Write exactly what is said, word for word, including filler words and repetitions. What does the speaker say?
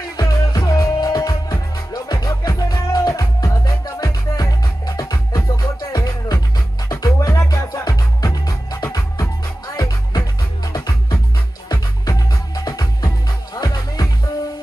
Lo mejor que suena ahora. Atentamente, el soporte de género. Cuba en la casa. Ay, habla a mí.